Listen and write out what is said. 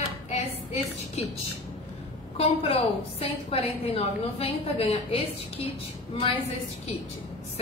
Este kit. Comprou R$ 149,90, ganha este kit mais este kit.